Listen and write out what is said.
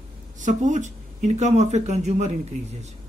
Suppose income of a consumer increases.